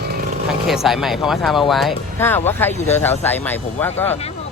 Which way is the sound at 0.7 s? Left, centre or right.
Centre.